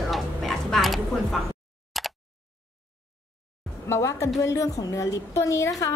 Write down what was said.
เราไปอธิบายให้ทุกคนฟัง มาว่ากันด้วยเรื่องของเนื้อลิปตัวนี้นะคะ